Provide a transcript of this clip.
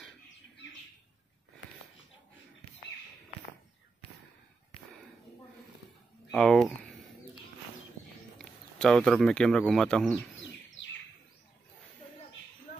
आओ चारों तरफ मैं कैमरा घुमाता हूँ।